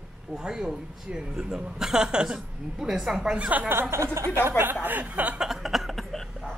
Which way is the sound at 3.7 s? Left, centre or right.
Right.